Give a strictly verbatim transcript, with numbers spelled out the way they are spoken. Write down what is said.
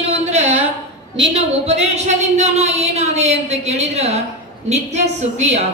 ಅಂದ್ರ ನಿನ್ನ ಉಪದೇಶದಿಂದ ನಾ ಏನಾದೆ ಅಂತ ಕೇಳಿದ್ರ ನಿತ್ಯ ಸುಖಿ.